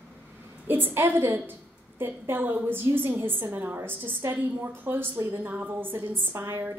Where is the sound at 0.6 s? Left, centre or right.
Right.